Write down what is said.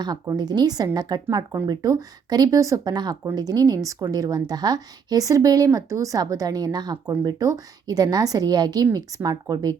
ಹಾಕ್ಕೊಂಡಿದ್ದೀನಿ. ಸಣ್ಣ ಕಟ್ ಮಾಡ್ಕೊಂಡ್ಬಿಟ್ಟು ಕರಿಬೇವು ಸೊಪ್ಪನ್ನು ಹಾಕ್ಕೊಂಡಿದ್ದೀನಿ. ನೆನೆಸ್ಕೊಂಡಿರುವಂತಹ ಹೆಸರುಬೇಳೆ ಮತ್ತು ಸಾಬುದಾಣಿಯನ್ನು ಹಾಕ್ಕೊಂಡ್ಬಿಟ್ಟು ಇದನ್ನು ಸರಿಯಾಗಿ ಮಿಕ್ಸ್ ಮಾಡ್ಕೊಳ್ಬೇಕು.